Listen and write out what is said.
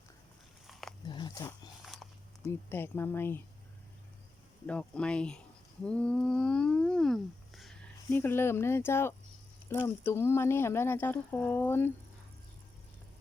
เดี๋ยวนะเจ้า นี่แตกมาใหม่ ดอกใหม่ นี่ก็เริ่มแล้วนะเจ้า เริ่มตุ้มมานี่แหมแล้วนะเจ้าทุกคน